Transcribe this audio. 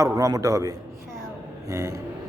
র মোটা হবে। হ্যাঁ।